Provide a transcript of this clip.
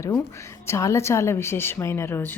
చాలా చాలా విశేషమైన రోజు.